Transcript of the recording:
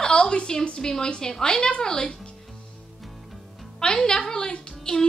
That always seems to be my thing. I'm never like in